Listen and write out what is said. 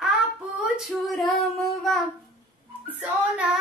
આપું છું રમવા સોના.